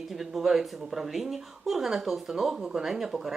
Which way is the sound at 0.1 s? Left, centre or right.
Centre.